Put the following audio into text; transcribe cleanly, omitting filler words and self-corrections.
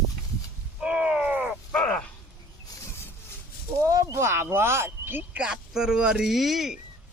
ও বাবা, কি কাতর বাড়ি।